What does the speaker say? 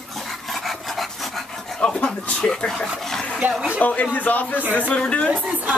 Up on the chair. Yeah, we should. Oh, in his office? Is this what we're doing? This is